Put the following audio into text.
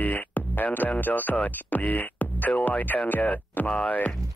And then just touch me, till I can get my.